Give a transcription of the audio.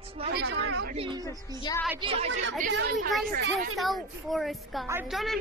Yeah, I did. I think we gotta test out forest, guys. I've done it.